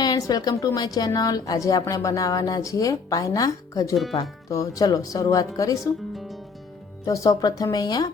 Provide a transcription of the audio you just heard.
Friends, welcome to my channel. આજે આપણે બનાવવાના છીએ પાયના ખજૂર પાક. તો ચલો શરૂઆત કરીશું. તો સૌપ્રથમ અહીંયા